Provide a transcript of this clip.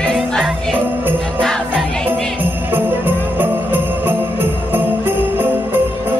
Christmas Eve 2018.